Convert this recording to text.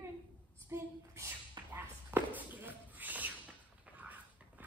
Spin. Yes. Get it.